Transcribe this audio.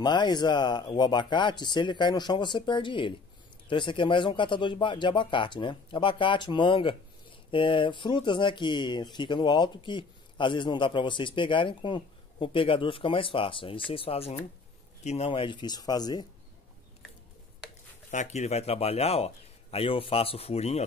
Mas o abacate, se ele cair no chão, você perde ele. Então esse aqui é mais um catador de abacate, né? Abacate, manga, frutas, né, que fica no alto, que às vezes não dá para vocês pegarem, com o pegador fica mais fácil. Aí vocês fazem um que não é difícil fazer. Aqui ele vai trabalhar, ó. Aí eu faço o furinho, ó.